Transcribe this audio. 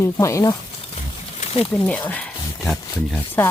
ถือไหมเนาะ เลยเป็นแนว ครับเพิ่นครับ